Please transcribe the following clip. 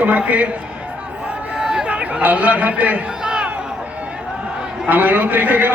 তোমাকে আল্লাহর হাতে আমানত রেখে গেলাম।